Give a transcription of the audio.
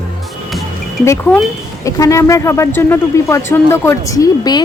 দেখুন, এখানে আমরা সবার জন্য টুপি পছন্দ করছি। বেশ।